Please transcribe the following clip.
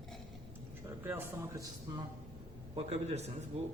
Şöyle kıyaslamak açısından bakabilirsiniz. Bu